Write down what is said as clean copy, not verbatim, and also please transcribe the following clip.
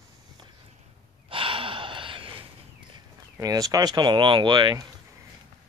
I mean, this car's come a long way.